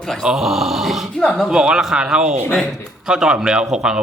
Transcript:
อ๋อ DP만 안 나오면 บอกว่าราคาเท่าจอยผมแล้ว6,000กว่า